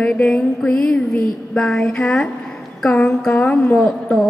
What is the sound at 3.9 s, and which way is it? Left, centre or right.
Speech, centre.